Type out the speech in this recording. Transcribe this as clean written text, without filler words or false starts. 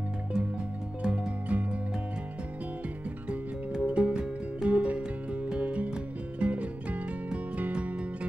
(no speech)